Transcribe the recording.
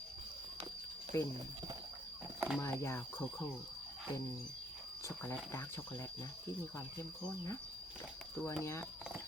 เป็น มายาโคโค่เป็น ช็อกโกแลต dark chocolate นะ ที่มีความเข้มข้นนะ ตัวเนี้ย